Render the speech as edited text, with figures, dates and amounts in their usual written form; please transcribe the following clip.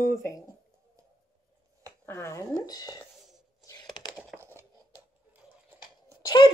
Moving. And Ted.